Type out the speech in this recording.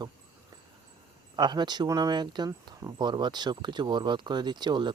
আহমেদ শুভ নামে একজন বরবাদ সব কিছু বরবাদ করে দিচ্ছে উল্লেখ।